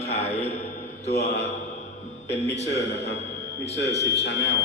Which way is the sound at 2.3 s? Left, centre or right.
Left.